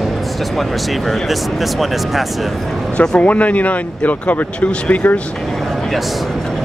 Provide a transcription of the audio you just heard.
It's just one receiver. This one is passive. So for $199, it'll cover two speakers? Yes.